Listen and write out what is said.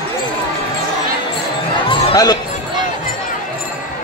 Hello.